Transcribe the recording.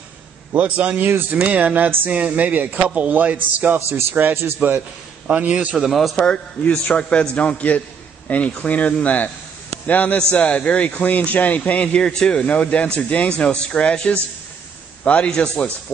Looks unused to me. I'm not seeing maybe a couple light scuffs or scratches, but unused for the most part. Used truck beds don't get any cleaner than that. Down this side, very clean, shiny paint here too. No dents or dings, no scratches. Body just looks